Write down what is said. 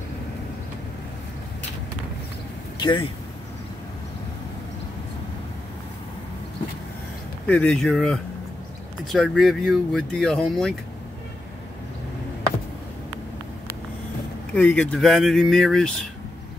Okay. It is your inside rear view with the HomeLink. Okay, you get the vanity mirrors.